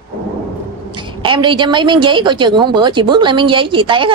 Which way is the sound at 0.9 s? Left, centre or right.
Centre.